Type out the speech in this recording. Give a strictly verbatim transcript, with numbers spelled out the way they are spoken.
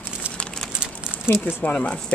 Pink is one of my